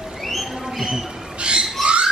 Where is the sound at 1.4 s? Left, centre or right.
Right.